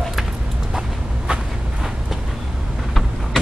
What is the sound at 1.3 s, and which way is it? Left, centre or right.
Vehicle, right.